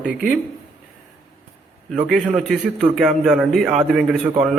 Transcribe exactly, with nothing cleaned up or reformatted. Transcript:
Location వచ్చేసి తుర్కయాంజాల్ అండి, ఆది వెంకటేశ్వర కాలనీలో.